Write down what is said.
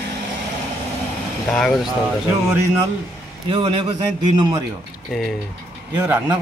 धागो जस्तो हुन्छ। यो ओरिजिनल, यो भनेको चाहिँ 2 नम्बर हो। ए। यो राख्न।